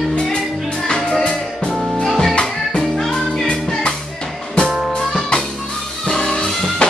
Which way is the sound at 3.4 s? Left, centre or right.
Left.